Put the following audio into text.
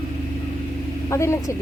அது என்ன செடி?